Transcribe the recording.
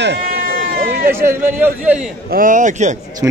Hakak.